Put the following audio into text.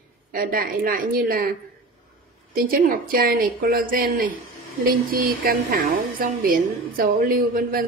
Đại loại như là tinh chất ngọc trai này, collagen này, linh chi, cam thảo, rong biển, dầu ô liu vân vân.